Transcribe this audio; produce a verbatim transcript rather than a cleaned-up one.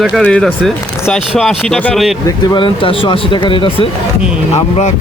টাকা রেট আছে। চারশো আশি টাকা রেট। দেখতে পারেন, চারশো আশি টাকা রেট আছে। আমরা।